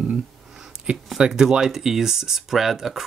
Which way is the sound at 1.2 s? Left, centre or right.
Centre.